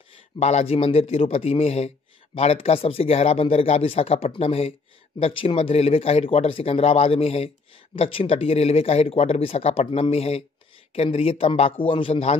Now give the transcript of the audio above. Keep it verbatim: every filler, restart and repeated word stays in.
बालाजी मंदिर तिरुपति में है। भारत का सबसे गहरा बंदरगाह विशाखापट्टनम है। दक्षिण मध्य रेलवे का हेडक्वार्टर सिकंदराबाद में है। दक्षिण तटीय रेलवे का हेडक्वार्टर विशाखापट्टनम में है। केंद्रीय तंबाकू अनुसंधान।